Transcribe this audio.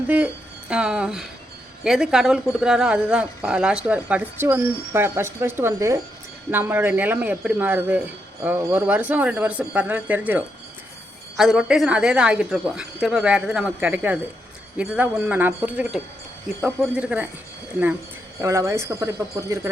வந்து எது கடவுள் கொடுக்குறாரோ அதுதான். லாஸ்ட் வர படித்து வந்து ஃபஸ்ட்டு ஃபஸ்ட்டு வந்து நம்மளோட நிலைமை எப்படி மாறுது, ஒரு வருஷம் 2 வருஷம் பண்ணாலே தெரிஞ்சிடும். அது ரொட்டேஷன் அதே தான் ஆகிட்டு இருக்கும். திரும்ப வேறு எதுவும் நமக்கு கிடைக்காது. இதுதான் உண்மை. நான் புரிஞ்சுக்கிட்டு இப்போ புரிஞ்சிருக்கிறேன். என்ன எவ்வளோ வயசுக்கு அப்புறம் இப்போ புரிஞ்சிருக்கிறேன்.